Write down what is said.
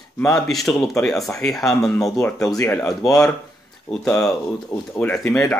ما بيشتغلوا بطريقة صحيحة من موضوع توزيع الأدوار والاعتماد.